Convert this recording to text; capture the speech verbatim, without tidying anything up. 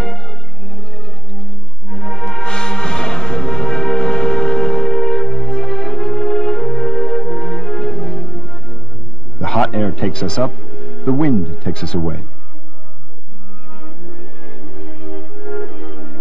The hot air takes us up, the wind takes us away.